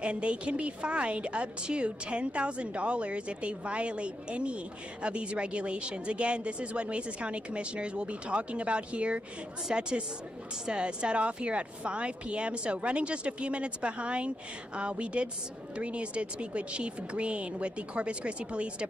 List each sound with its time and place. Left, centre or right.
0.0 s a woman's voice: right